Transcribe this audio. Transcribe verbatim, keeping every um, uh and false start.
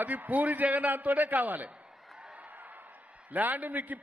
అది పూరి జగన్నాథ్ తోటే కావాలి. ల్యాండ్ మీకు.